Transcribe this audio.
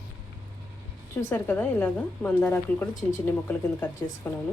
చూసారు కదా, ఇలాగా మందారాకులు కూడా చిన్న చిన్న ముక్కల కింద కట్ చేసుకున్నాను.